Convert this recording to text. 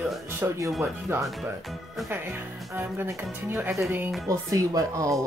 Showed you what he got, but okay. I'm gonna continue editing. We'll see what all